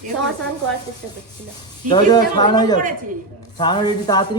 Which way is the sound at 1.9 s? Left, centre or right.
Centre.